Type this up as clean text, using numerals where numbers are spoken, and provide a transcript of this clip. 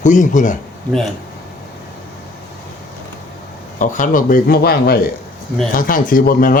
ผู้หญิงผู้นั้น แม่น เอาขันบักเบกมาวางไว้ แม่น ทั้งๆ ที่บ่แม่นว